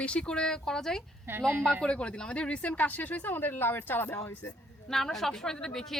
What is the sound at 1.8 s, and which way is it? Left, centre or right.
A woman's voice, centre.